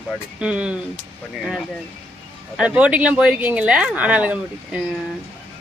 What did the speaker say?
பாடி பண்ணி. அது அந்த போட்டிக்கெல்லாம் போயிருக்கீங்கல்ல? ஆனாலும் போட்டிக்கு.